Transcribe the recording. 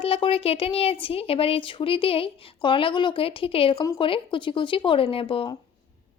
পাতলা করে কেটে নিয়েছি। এবার এই ছুরি দিয়েই করলাগুলোকে ঠিক এরকম করে কুচি কুচি করে নেব।